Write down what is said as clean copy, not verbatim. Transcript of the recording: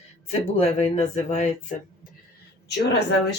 Цибулевий називається. Вчора залишилося.